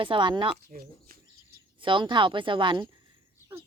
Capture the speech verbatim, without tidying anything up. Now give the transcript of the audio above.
สวรรค์เนาะ เออ สองเท่าไปสวรรค์